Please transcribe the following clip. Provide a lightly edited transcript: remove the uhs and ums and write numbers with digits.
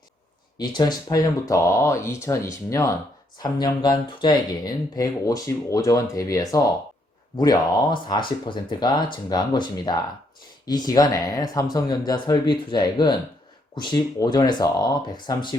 2018년부터 2020년 3년간 투자액인 155조 원 대비해서 무려 40%가 증가한 것입니다. 이 기간에 삼성전자 설비 투자액은 95조 원에서